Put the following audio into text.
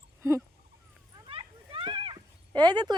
এই যে তুই।